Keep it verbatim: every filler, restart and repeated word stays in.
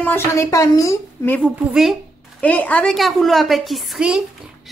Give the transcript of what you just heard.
Moi, j'en ai pas mis, mais vous pouvez. Et avec un rouleau à pâtisserie,